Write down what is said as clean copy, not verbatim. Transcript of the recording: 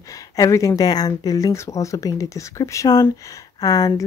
Everything there, and the links will also be in the description. And